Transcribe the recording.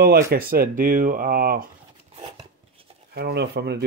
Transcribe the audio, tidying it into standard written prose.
Like I said, I don't know if I'm going to do